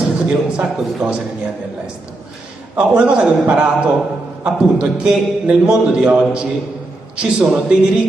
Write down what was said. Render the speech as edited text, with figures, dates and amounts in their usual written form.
Devo dire un sacco di cose nei miei anni all'estero. Oh, una cosa che ho imparato appunto è che nel mondo di oggi ci sono dei diritti.